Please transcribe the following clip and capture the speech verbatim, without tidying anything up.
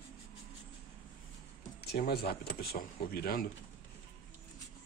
Assim é mais rápido, tá, pessoal? Vou virando.